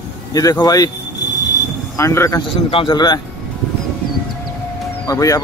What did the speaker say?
ये देखो भाई अंडर कंस्ट्रक्शन काम चल रहा है। और भाई।